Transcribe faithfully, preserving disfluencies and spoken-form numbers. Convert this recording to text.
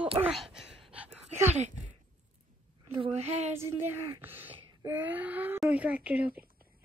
I got it. Wonder what has in there. We cracked it open.